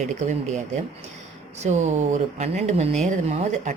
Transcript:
எடுக்கவே முடியாது. ஸோ ஒரு 12 மணி நேரமாவது.